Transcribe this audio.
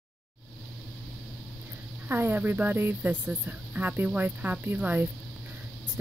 Hi everybody, this is Happy Wife, Happy Life.